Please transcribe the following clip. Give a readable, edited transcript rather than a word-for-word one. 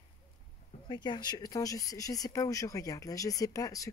Regarde, attends, je sais pas où je regarde là. Je sais pas ce